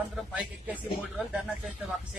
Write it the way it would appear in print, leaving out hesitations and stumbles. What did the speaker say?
అందరం పైకి ఎక్కేసి 3 రోజులు ధర్నా చేస్తే ఒక